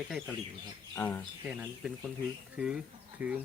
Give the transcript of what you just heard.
ล้ๆตลิ่งครับ อ่า แค่นั้นเป็นคนถือ